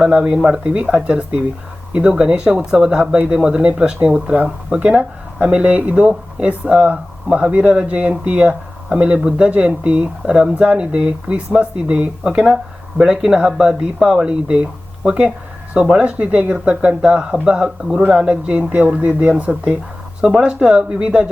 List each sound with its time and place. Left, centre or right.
0.0 s speech: centre